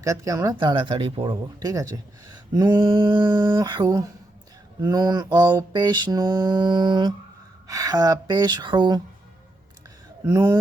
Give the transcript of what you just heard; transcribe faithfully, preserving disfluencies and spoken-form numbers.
হারকাতকে আমরা তাড়াতাড়ি পড়ব, ঠিক আছে? নু হু, নুন অ পেশ নু, হা পেশ হু, নু।